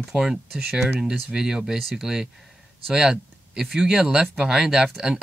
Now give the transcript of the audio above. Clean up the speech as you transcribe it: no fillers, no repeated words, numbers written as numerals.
Important to share it in this video basically. So yeah, if you get left behind after, and